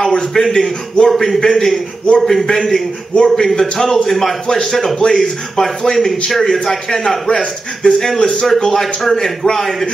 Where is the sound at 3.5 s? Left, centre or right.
Centre.